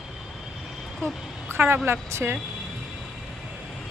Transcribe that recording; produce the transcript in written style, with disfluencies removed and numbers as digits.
খুব খারাপ লাগছে।